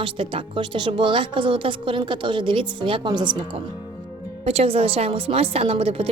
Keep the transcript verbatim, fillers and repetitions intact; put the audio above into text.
Так. Хочете, щоб була легка золота скоринка, то вже дивіться, як вам за смаком. Кабачок залишаємо смажитися, а нам буде потрібно.